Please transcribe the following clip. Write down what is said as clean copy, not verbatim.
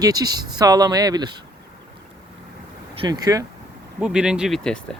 Geçiş sağlamayabilir. Çünkü bu birinci viteste.